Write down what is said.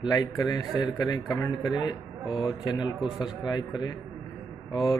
Like करें, share करें, comment करें और चैनल को सब्सक्राइब करें। और।